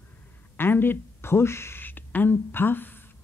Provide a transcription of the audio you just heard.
And it pushed and puffed.